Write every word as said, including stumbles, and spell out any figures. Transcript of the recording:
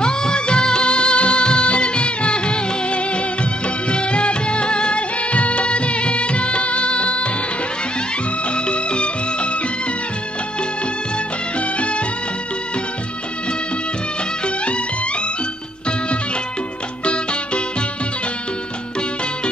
औजार मेरा है, मेरा प्यार है।